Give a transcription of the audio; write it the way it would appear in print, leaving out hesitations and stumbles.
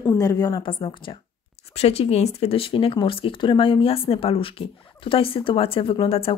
Unerwiona paznokcia. W przeciwieństwie do świnek morskich, które mają jasne paluszki. Tutaj sytuacja wygląda całkowicie.